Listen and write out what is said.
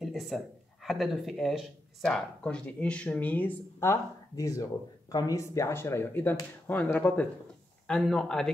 الاسم، حددوا في إيش؟ سعر. Quand je dis une chemise à 10 euros، قميص ب 10 يورو. إذا هون ربطت un nom avec.